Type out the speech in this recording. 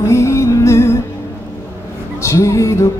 있는 지도.